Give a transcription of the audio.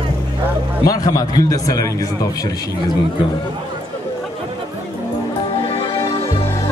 Marhamat, guldastalaringizni topshirishingiz mumkin.